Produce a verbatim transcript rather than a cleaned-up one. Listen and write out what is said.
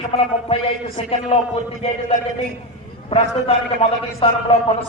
నిమిషముల ముప్పై ఐదు సెకండ్లో పూర్తి చేయడం జరిగింది. ప్రస్తుతానికి మొదటి స్థానంలో కొనసాగుతున్నారు.